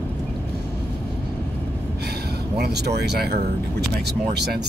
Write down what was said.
One of the stories I heard, which makes more sense